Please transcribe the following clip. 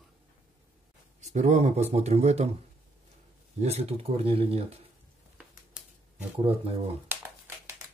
Сперва мы посмотрим в этом, есть ли тут корни или нет. Аккуратно его.